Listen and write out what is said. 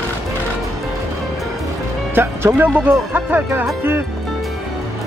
자, 정면 보고 하트 할까요? 하트.